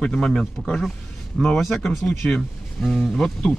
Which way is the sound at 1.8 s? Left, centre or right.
Centre.